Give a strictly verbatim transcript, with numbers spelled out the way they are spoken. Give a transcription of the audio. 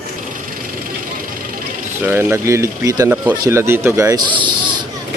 So, ayan, nagliligpitan na po sila dito, guys.